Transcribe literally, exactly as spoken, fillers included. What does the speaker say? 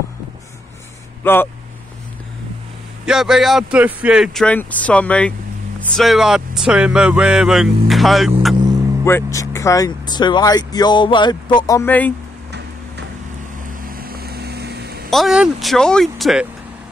Look, yeah, we had a few drinks. I mean, Sue had two Maria and Coke, which came to eight euro, but I mean, I enjoyed it.